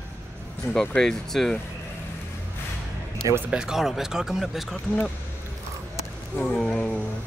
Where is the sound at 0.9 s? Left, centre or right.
Centre.